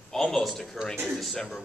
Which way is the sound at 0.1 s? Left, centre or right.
Centre.